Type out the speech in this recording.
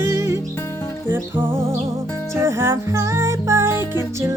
แต่พอเธอห่างหายไปคิดจะ